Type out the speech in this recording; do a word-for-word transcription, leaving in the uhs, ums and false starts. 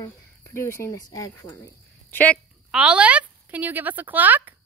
Producing this egg for me. Chick, Olive, can you give us a cluck?